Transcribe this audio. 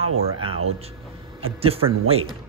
Power out a different way.